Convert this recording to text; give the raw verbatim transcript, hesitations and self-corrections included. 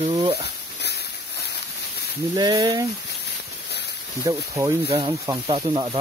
Chu nileng deuh thawiin kan han fang ta tunah.